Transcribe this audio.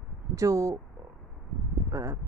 जो।